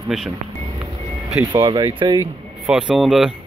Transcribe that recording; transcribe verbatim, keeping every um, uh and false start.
Mission. P five A T, five cylinder.